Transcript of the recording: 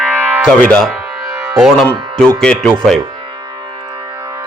Kavitha Onam 2K25.